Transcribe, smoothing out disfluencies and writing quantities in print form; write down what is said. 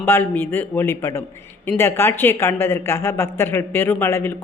அம்பாள் மீது ஒளிப்படும். இந்த காட்சியை காண்பதற்காக பக்தர்கள் பெருமளவில்.